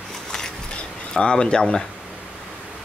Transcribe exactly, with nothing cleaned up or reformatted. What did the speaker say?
Đó, bên trong nè.